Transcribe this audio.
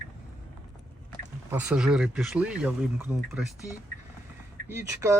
Пасажири пішли, я вимкнув простій і чекаю.